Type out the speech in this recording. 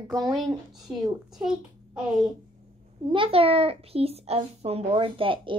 Going to take another piece of foam board that